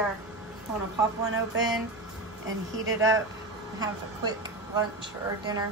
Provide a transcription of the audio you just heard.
I want to pop one open and heat it up and have a quick lunch or dinner.